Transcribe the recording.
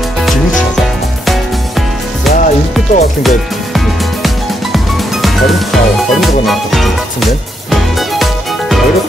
Жимс шалгах. За, ерөнхийдөө бол ингээд 25 26 минут орчим болсон байна. Хоёрын.